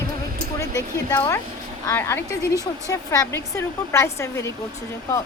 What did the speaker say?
এভাবে একটু করে দেখিয়ে দেওয়ার। আর আরেকটা জিনিস হচ্ছে ফ্যাব্রিক্সের উপর প্রাইসটা ভেরি করছে, যে।